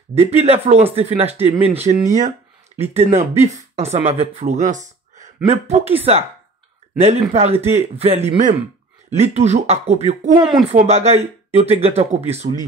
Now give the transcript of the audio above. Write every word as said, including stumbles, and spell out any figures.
Depi lè Florence te fin achte mansion li an, li te nan bif ansanm avèk Florence. Men poukisa Nerline pa rete vè li menm? Li toujou ap kopye. Kou yon moun fon bagay, yo te gentan kopye sou li.